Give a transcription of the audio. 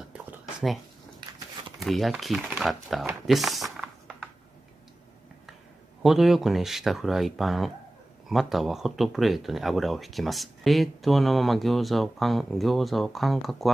ってことですね。で、焼き方です。程よく熱したフライパン、またはホットプレートに油を引きます。冷凍のまま餃子を間隔。